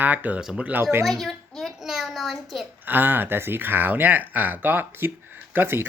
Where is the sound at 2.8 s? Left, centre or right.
Right.